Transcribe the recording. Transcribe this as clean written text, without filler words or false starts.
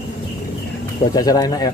Cuaca cerah enak ya.